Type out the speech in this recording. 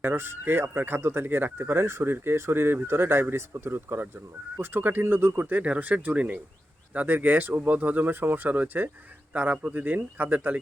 ঢেঁড়সকে আপনার খাদ্য তালিকায় রাখতে পারেন শরীরের ভিতরে ডায়াবেটিস প্রতিরোধ করার জন্য। কোষ্ঠকাঠিন্য দূর করতে ঢেঁড়সের জুড়ি নেই। যাদের গ্যাস ও বদহজমের সমস্যা রয়েছে তারা প্রতিদিন খাদ্যের তালিকা।